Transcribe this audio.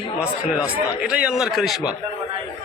মাঝখানে রাস্তা, এটাই আল্লাহর কারিশমা।